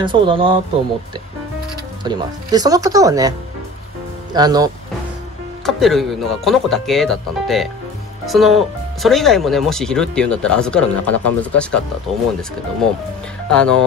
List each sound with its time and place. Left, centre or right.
0.0 s speech: centre
2.0 s speech: centre
5.7 s speech: centre
13.5 s speech: centre